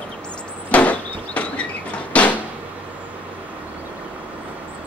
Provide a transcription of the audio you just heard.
(no speech)